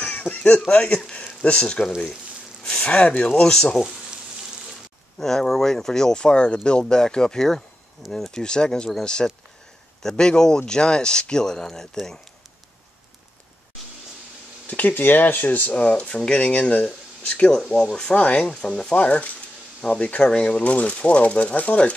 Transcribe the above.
This is going to be fabuloso. All right, we're waiting for the old fire to build back up here. And in a few seconds, we're going to set the big old giant skillet on that thing. To keep the ashes from getting in the skillet while we're frying from the fire, I'll be covering it with aluminum foil, but I thought I'd